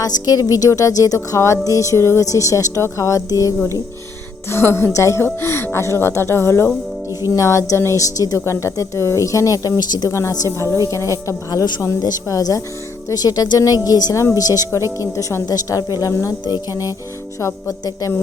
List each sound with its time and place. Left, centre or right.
0.0 s speech: left
4.4 s speech: left
4.9 s speech: left
7.3 s speech: left
10.1 s speech: left
13.1 s a woman's voice: left
14.3 s a woman's voice: left
14.9 s speech: left
15.4 s a woman's voice: left